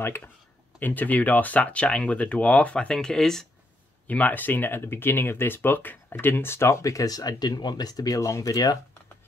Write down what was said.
Like interviewed or sat chatting with a dwarf, I think it is. You might have seen it at the beginning of this book. I didn't stop because I didn't want this to be a long video.